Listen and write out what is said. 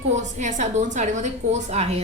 कोस, ह्या दोन साडीमध्ये कोस आहे.